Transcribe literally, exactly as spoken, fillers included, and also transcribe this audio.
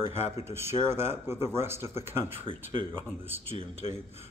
Very happy to share that with the rest of the country, too, on this Juneteenth.